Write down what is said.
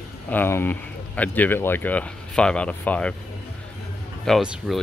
I'd give it like a 5 out of 5. That was really